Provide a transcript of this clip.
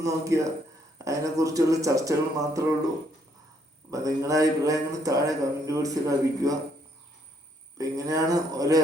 നോക്കിയാൽ അതിനെക്കുറിച്ചുള്ള ചർച്ചകൾ മാത്രമേ ഉള്ളൂ. അപ്പം നിങ്ങളുടെ അഭിപ്രായങ്ങൾ താഴെ കമൻറ്റ് ബോക്സിൽ അറിയിക്കുക. അപ്പം ഇങ്ങനെയാണ് ഓരോ.